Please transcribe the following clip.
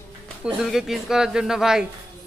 পুতুলকে kiss করার জন্য ভাই।